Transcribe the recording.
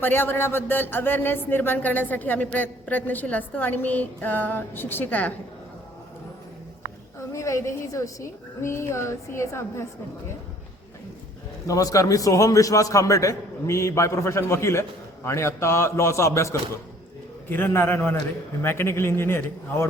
पर्यावरणाबद्दल awareness निर्माण करण्यासाठी आम्ही प्रयत्नशील असतो आणि मी शिक्षिका आहे. मी वैदेही जोशी, मी CAचा अभ्यास करते. नमस्कार, मी सोहम विश्वास खांबेटे. मी बाय प्रोफेशन वकील आहे आणि आता लॉचा अभ्यास करतो. किरण नारायण वानरे, मी मेकॅनिकल इंजिनियर आहे. आवड.